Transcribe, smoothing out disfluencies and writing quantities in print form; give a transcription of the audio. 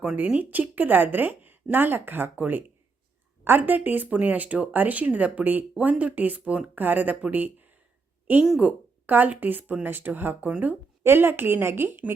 ಹಾಕ್ಕೊಂಡಿದ್ದೀನಿ. ಚಿಕ್ಕದಾದರೆ 4 ಹಾಕ್ಕೊಳ್ಳಿ. ಅರ್ಧ ಟೀ ಸ್ಪೂನಿನಷ್ಟು ಅರಿಶಿಣದ ಪುಡಿ, 1 ಟೀ ಸ್ಪೂನ್ ಖಾರದ ಪುಡಿ, ಇಂಗು 1/4 ಟೀ ಸ್ಪೂನ್ನಷ್ಟು ಹಾಕ್ಕೊಂಡು ಎಲ್ಲ ಕ್ಲೀನಾಗಿ.